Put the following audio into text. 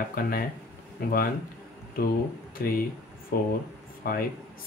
करना है 1 2 3 4 5।